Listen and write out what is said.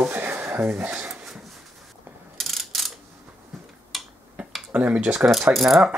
And then we're just going to tighten that up.